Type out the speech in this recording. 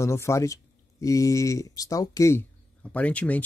Nanofarad e está ok, aparentemente.